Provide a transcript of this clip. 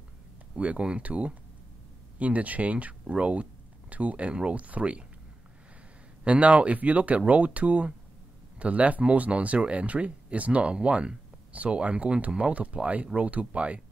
We are going to interchange row 2 and row 3. And now if you look at row 2, the leftmost non-zero entry is not a 1. So I'm going to multiply row 2 by